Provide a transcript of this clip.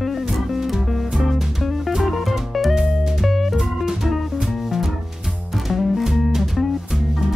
(no speech)